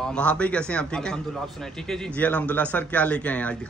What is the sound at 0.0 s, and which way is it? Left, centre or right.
A man's voice, centre.